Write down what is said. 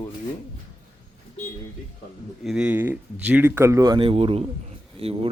ఇది జీడికల్లు అనే ఊరు. ఈ ఊరు.